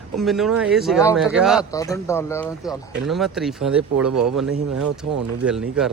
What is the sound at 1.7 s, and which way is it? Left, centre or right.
Speech, centre.